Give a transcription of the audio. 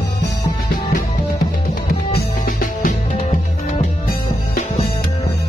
(no speech)